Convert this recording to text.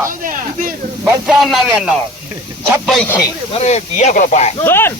55 99 86 1 रुपये. दोन.